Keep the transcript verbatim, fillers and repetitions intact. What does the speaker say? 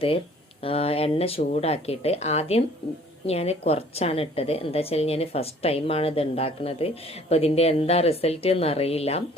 എണ്ണ ചൂടാക്കിയിട്ട് ആദ്യം ഞാൻ കുറച്ചാണ് ഇട്ടത്. എന്താ വെച്ചാൽ ഞാൻ ഫസ്റ്റ് ടൈമാണ് ഇത് ഉണ്ടാക്കുന്നത്. അപ്പോൾ ഇതിന്റെ എന്താ റിസൾട്ട് എന്നറിയില്ല.